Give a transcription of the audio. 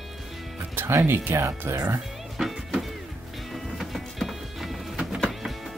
A tiny gap there.